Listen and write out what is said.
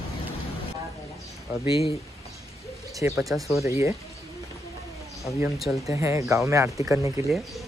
अभी 6:50 हो रही है। अभी हम चलते हैं गांव में आरती करने के लिए।